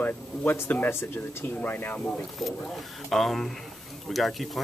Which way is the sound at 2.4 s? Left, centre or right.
Centre.